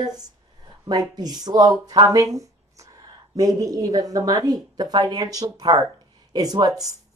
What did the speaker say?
Might be slow coming. Maybe even the money, the financial part is what's